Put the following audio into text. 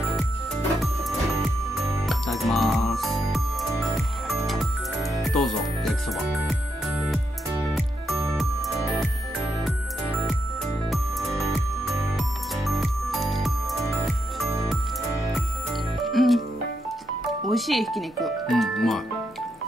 いただきます。どうぞ、焼きそば。うん、美味しい、ひき肉。うん、うまい。